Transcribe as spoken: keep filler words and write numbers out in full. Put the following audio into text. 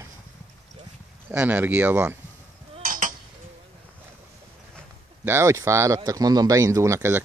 Energia van. De hogy fáradtak, mondom, beindulnak ezek.